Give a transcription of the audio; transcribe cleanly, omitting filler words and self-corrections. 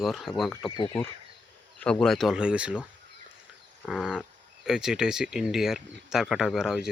ঘর এবং একটা পুকুর, সবগুলাই তল হয়ে গেছিলো। আর এই যে এটা হচ্ছে ইন্ডিয়ার তার কাটার বেড়া, ওই যে।